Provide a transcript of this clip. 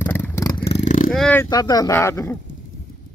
Eita danado.